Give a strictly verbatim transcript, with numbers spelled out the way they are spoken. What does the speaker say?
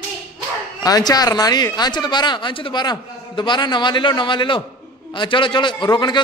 अंश हारना नहीं। अंश दोबारा, अंश दोबारा, दोबारा नवा ले लो, नवा ले लो। चलो चलो, रोकन के।